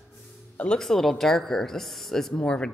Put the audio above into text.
It looks a little darker. This is more of a